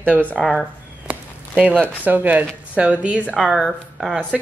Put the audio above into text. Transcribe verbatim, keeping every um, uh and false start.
Those are. They look so good. So these are uh, six.